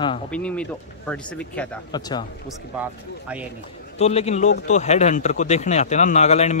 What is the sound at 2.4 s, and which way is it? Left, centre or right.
Speech, centre.